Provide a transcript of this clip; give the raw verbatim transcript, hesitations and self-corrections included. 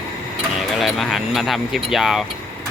นี่ก็เลยมาหันมาทำคลิปยาว